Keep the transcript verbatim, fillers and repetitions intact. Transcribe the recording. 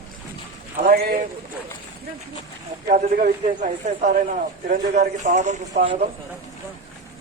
అలాగే ముఖ్య అతిథిగా విచ్చేసిన ఎస్ఐ సార్ అయిన చిరంజీవి గారికి స్వాగతం, సుస్వాగతం.